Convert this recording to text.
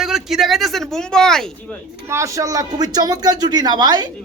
এগুলো কি দেখাইতেছেন বোম্বাই? মাশাআল্লাহ, খুবই চমৎকার জুটি না ভাই?